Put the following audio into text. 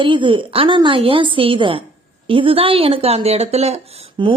தெரியுது, ஆனா நான் ஏன் செய்தேன்? இதுதான் எனக்கு அந்த இடத்துல.